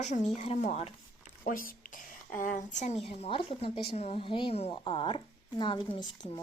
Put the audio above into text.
Мій гримуар. Ось це мій гримуар. Тут написано "гримуар" на відьмській мові.